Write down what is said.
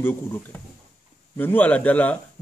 Bɛ ko dɔ kɛ, mais n'u ala dala.